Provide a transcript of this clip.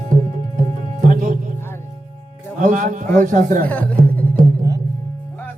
आणि हो हो सासरा.